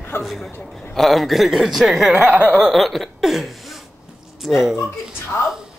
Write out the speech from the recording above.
I'm gonna go check it out. I'm gonna go check it out. That fucking tub?